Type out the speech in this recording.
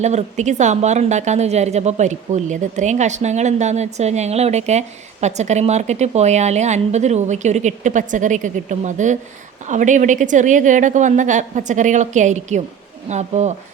വൃത്തിക്ക് സാമ്പാർ ഉണ്ടാക്കാമെന്ന് വിചാരിച്ചപ്പോൾ പരിപ്പുമില്ല. അത് ഇത്രയും കഷ്ണങ്ങൾ എന്താണെന്ന് വെച്ചാൽ ഞങ്ങളിവിടെയൊക്കെ പച്ചക്കറി മാർക്കറ്റിൽ പോയാൽ 50 രൂപയ്ക്ക് ഒരു കെട്ട് പച്ചക്കറിയൊക്കെ കിട്ടും. അത് അവിടെ ഇവിടെയൊക്കെ ചെറിയ കേടൊക്കെ വന്ന പച്ചക്കറികളൊക്കെ ആയിരിക്കും. അപ്പോൾ.